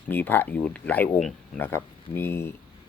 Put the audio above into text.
มีพระอยู่หลายองค์นะครับ มี